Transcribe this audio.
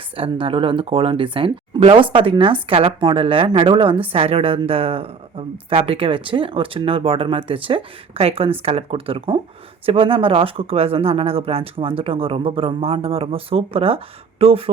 அந்த நடுவில் வந்து கோலம் டிசைன். ப்ளவுஸ் பார்த்தீங்கன்னா ஸ்கேலப் மாடலில் நடுவில் வந்து சாரியோட அந்த ஃபேப்ரிக்கை வச்சு ஒரு சின்ன ஒரு பார்டர் மாதிரி தைச்சு கைக்கு வந்து ஸ்கேலப் கொடுத்துருக்கோம். ஸோ இப்போ வந்து நம்ம ராஷ் குக்வேர்ஸ் வந்து அண்ணா நகர் பிரான்ச்சுக்கு வந்துட்டோங்க. ரொம்ப பிரம்மாண்டமாக ரொம்ப சூப்பராக 2.